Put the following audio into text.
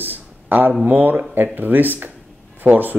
Are more at risk for.